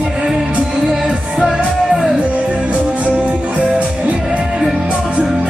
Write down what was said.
Nie wiem, kim jestem, nie wiem, co czuję, nie wiem, o czym.